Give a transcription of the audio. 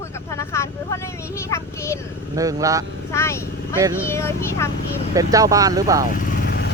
คุยกับธนาคารคือเพื่อนไม่มีที่ทำกิน หนึ่งละ ใช่ ไม่มีเลยที่ทำกิน เป็นเจ้าบ้านหรือเปล่า?